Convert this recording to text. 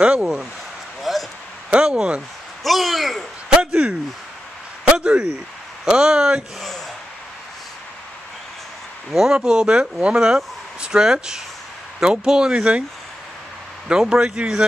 That one. What? That one. That two. That three. All right. Warm up a little bit. Warm it up. Stretch. Don't pull anything. Don't break anything.